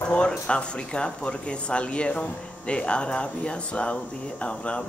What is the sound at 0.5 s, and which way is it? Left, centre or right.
Speech, centre.